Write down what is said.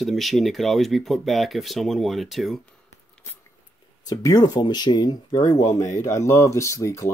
Of the machine that could always be put back if someone wanted to. It's a beautiful machine, very well made. I love the Sleekline.